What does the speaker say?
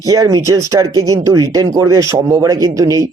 আর Mitchell স্টার্ককে কিন্তু written করবে সম্ভাবনা কিন্তু নেই।